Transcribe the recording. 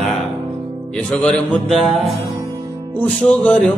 यसो गर्यो मुद्दा, उसो गर्यो।